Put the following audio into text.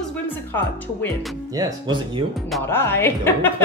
Whimsicott to win. Yes, was it you? Not I. No.